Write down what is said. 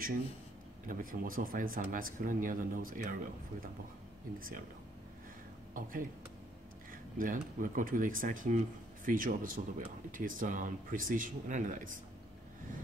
And we can also find some vascular near the nose area, for example, in this area. Okay, then we'll go to the exciting feature of the software. It is precision analysis.